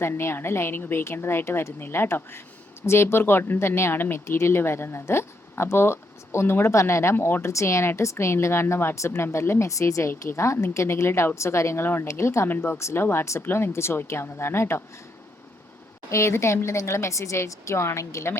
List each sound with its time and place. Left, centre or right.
0.0 s speech: left
7.5 s speech: left
16.0 s a woman's voice: left